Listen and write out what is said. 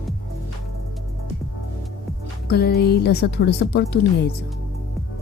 Colour येईल असं थोडंसं परतून घ्यायचं.